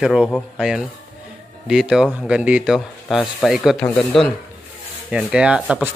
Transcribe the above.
Rojo. Ayan. Dito, hanggang dito. Tapos paikot hanggang doon. Yan, kaya tapos.